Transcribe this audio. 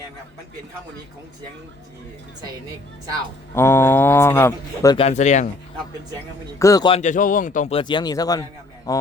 ม่นครับ มันเป็น harmonic ของเสียงที่ใส่ใน sound อ๋อครับ เปิดการแสดง ครับเป็นเสียง harmonic คือก่อนจะโชว์วงต้องเปิดเสียงนี่ซะก่อน แม่นครับแม่น อ๋อ